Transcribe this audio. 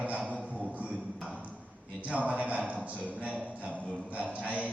การฟื้นฟูคืน เห็นชอบมาตรการส่งเสริมและสนับสนุนการใช้